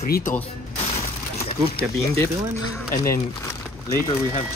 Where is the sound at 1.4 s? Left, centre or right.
Centre.